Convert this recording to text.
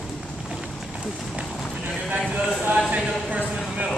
You're gonna get back to the other side, take out the person in the middle.